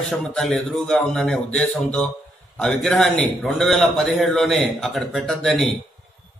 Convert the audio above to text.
తల్లి ఎదురుగా ఉందనే ఉద్దేశంతో ఆ విగ్రహాన్ని 2017లోనే అక్కడ పెట్టద్దని.